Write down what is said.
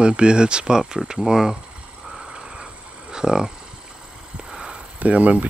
Might be a hit spot for tomorrow. So I think I might be